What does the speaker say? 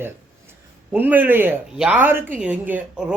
உண்மையிலேயே யாருக்கு எங்கே?